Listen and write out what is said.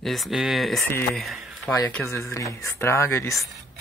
Esse fly aqui às vezes ele estraga, ele.